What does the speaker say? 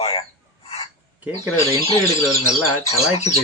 கேட்குறவர், interview எடுக்கிறவர் நல்லா கலாய்ச்சி.